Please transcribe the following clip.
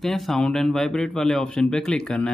हैं, sound and vibrate वाले option पे क्लिक करना है।